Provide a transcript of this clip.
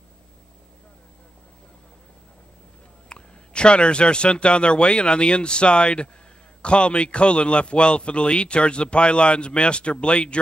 Trotters are sent down their way, and on the inside, Call Me Colin left well for the lead towards the pylons. Master Blade.